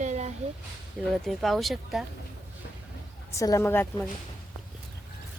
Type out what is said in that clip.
आहे. हे बघा, तुम्ही पाहू शकता. चला मग आतमध्ये.